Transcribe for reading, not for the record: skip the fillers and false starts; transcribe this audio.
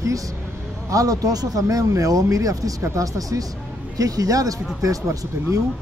Άλλο τόσο θα μένουν όμηροι αυτής της κατάστασης και χιλιάδες φοιτητές του Αριστοτελείου.